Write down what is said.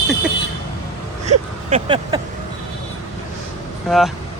હા.